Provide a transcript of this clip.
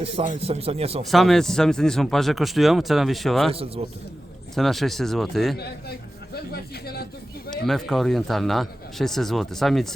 Samiec, samica nie są w Samiec i samica nie są w parze, kosztują? Cena wyjściowa? 600 zł. Cena 600 zł. Mewka orientalna, 600 zł. Samiec.